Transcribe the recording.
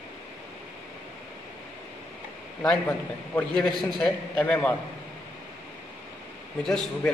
9 month में। और ये वैक्सीन है MMR, measles rubella.